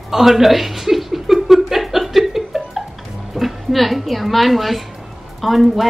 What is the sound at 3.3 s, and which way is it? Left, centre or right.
A woman's voice, centre.